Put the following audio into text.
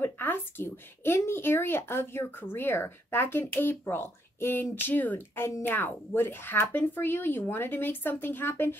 Would ask you in the area of your career back in April, in June, and now, what happened for you? You wanted to make something happen.